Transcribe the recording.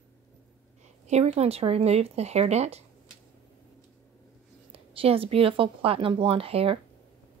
Here we're going to remove the hairnet. She has beautiful platinum blonde hair.